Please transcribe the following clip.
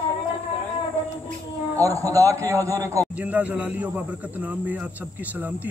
और खुदा की हजूरी को। जिंदा जलाली और बाबरकत नाम में आप सबकी सलामती।